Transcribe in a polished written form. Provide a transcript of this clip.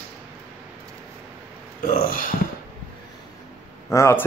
Ugh. I'll